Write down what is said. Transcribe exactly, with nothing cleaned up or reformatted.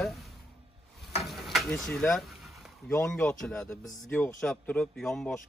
Eshiklar yonga ochiladi. Bizga o'xshab turib yonbosh.